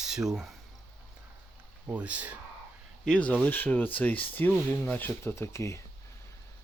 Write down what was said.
Ось. І залишив оцей стіл, він начебто такий.